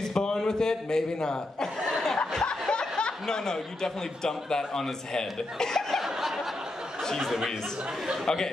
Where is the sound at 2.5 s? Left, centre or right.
Left.